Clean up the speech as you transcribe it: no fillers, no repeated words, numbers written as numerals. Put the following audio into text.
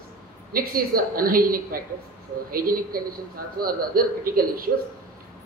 Next is the unhygienic factors. So hygienic conditions also are the other critical issues.